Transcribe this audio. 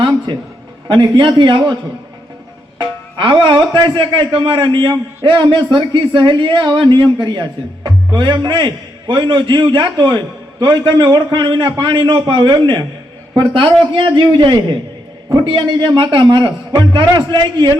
નામ છે અને ક્યાંથી આવો છો? આવા હોતા છે કઈ તમારા નિયમ? એ અમે સરખી સહેલીએ આવા નિયમ કર્યા છે. તો એમ નહીં, કોઈનો જીવ જાતો હોય તોય તમે ઓળખાણ વિના પાણી ન પાવ એમને. પણ તારો ક્યાં જીવ જાય છે? ખૂટિયાની જેમ આટા મારસ. પણ તરસ લાગી.